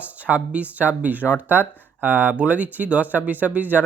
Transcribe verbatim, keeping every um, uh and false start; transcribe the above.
ছাব্বিশ ছাব্বিশ, অর্থাৎ বলে দিচ্ছি দশ ছাব্বিশ ছাব্বিশ যারা।